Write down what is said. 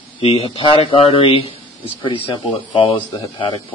The hepatic artery is pretty simple. It follows the hepatic